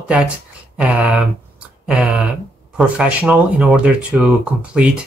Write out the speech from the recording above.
That professional in order to complete.